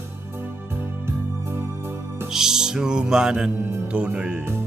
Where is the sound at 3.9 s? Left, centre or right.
Centre.